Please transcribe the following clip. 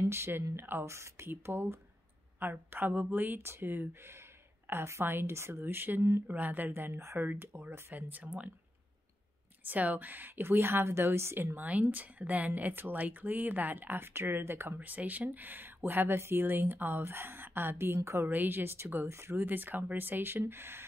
Of people are probably to find a solution rather than hurt or offend someone. So if we have those in mind, then it's likely that after the conversation, we have a feeling of being courageous to go through this conversation.